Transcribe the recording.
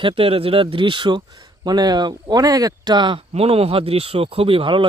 ক্ষেতের যেটা দৃশ্য, মানে অনেক একটা মনোমোহা দৃশ্য, খুবই ভালো লাগে।